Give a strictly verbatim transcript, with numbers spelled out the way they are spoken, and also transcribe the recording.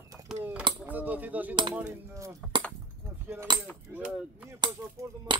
Po pse do ti tash ta marrin në në Fier ai qyshe? Mirë, pasaportën.